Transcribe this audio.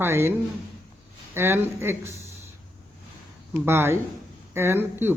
Sin n x by n cube.